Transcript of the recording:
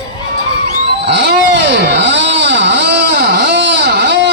ఆ, ఆ, ఆ, ఆ.